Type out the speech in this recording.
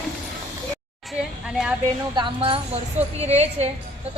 છે અને આ બહેનો ગામમાં વર્ષોથી રહે છે તો.